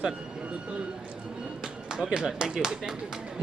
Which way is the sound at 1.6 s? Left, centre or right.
Right.